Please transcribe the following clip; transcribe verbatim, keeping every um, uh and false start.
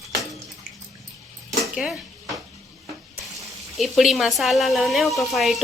Okay, ఇప్పుడు ఈ మసాలాలోనే ఒక ఫైవ్.